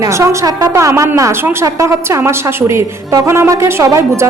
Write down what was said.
সংসারটা তো আমার না, সংসারটা হচ্ছে আমার শাশুড়ির। তখন আমাকে সবাই বোঝাতো।